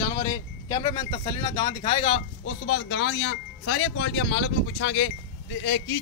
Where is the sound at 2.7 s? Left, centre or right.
Left.